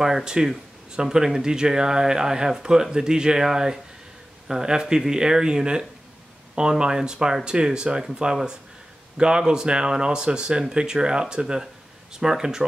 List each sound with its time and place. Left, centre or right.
0.0 s speech: centre